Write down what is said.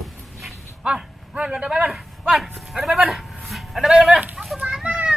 Han, ada bae, Pan. Pan, ada bae, Pan. Ada bae, Pan. Aku mama.